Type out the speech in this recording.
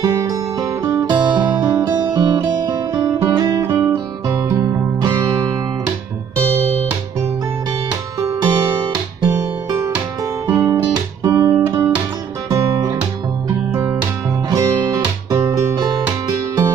(no speech)